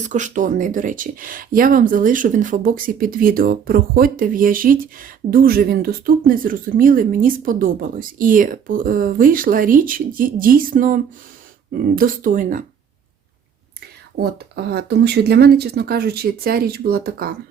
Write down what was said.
Безкоштовний, до речі. Я вам залишу в інфобоксі під відео. Проходьте, в'яжіть, дуже він доступний, зрозумілий, мені сподобалось. І вийшла річ дійсно достойна. От, тому що для мене, чесно кажучи, ця річ була така.